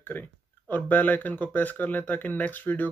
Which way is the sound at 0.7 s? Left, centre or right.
Left.